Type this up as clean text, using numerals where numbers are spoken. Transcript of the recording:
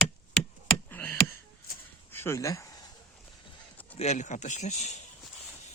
Şöyle değerli kardeşler.